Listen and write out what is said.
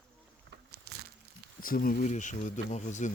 Це ми вирішили до магазину.